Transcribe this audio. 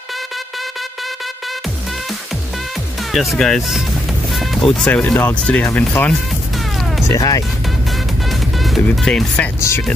Yes guys, outside with the dogs today having fun. Say hi. We'll be playing fetch with the